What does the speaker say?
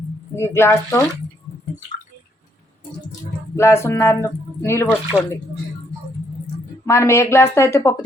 ఈ గ్లాస్తో గ్లాసున్నర నీళ్ళు పోసుకోండి. మనం ఏ గ్లాస్తో అయితే పప్పు.